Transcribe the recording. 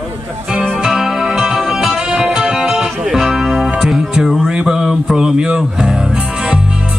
Take the ribbon from your hat.